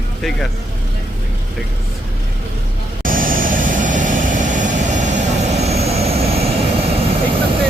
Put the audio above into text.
ঠিক আছে, ঠিক আছে। এই পাশে।